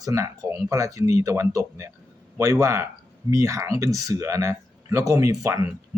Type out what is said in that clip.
ษณะของพระราชินีตะวันตกเนี่ยไว้ว่ามีหางเป็นเสือนะแล้วก็มีฟัน